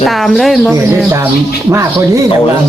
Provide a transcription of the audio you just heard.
ตามเลยบ่ นี่ได้ตามมาพอดี เอา